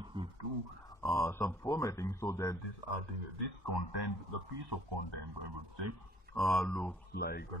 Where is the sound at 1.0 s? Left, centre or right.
Centre.